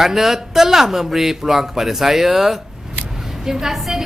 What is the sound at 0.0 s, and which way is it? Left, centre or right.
A woman's voice, centre.